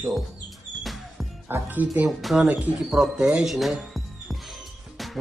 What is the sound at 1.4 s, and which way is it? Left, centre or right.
Speech, right.